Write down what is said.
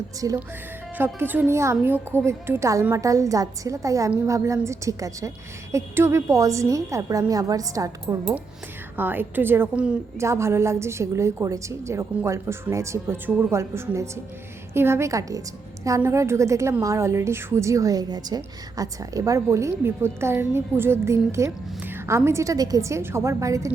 হচ্ছিলো, সব কিছু নিয়ে আমিও খুব একটু টালমাটাল যাচ্ছিলো। তাই আমি ভাবলাম যে ঠিক আছে, একটু আমি পজ নিই, তারপর আমি আবার স্টার্ট করব। একটু যেরকম যা ভালো লাগছে সেগুলোই করেছি, যেরকম গল্প শুনেছি, প্রচুর গল্প শুনেছি, এইভাবেই কাটিয়েছি। রান্নাঘরে ঢুকে দেখলাম মার অলরেডি সুজি হয়ে গেছে। আচ্ছা, এবার বলি বিপত্তারিণী পুজোর দিনকে আমি যেটা দেখেছি, সবার বাড়িতে।